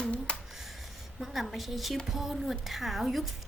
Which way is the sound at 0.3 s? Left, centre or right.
Left.